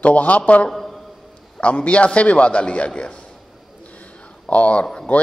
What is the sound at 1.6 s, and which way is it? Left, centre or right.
Speech, left.